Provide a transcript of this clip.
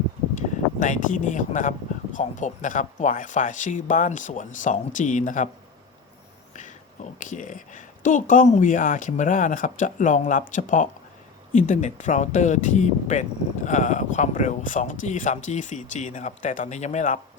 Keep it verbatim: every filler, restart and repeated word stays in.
ในที่นี้นะครับของผมนะครับ Wi-Fi ชื่อบ้านสวน สองจี นะครับ โอเค ตัวกล้อง V R Camera นะครับ จะรองรับเฉพาะอินเทอร์เน็ตเราเตอร์ที่เป็นความเร็ว สองจี สามจี สี่จี นะครับ แต่ตอนนี้ยังไม่รับ